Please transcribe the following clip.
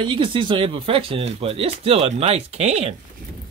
You can see some imperfection in it, but it's still a nice can.